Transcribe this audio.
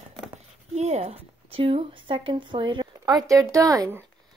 Yeah. 2 seconds later. Alright, they're done.